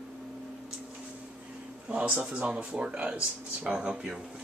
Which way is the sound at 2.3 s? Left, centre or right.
Right.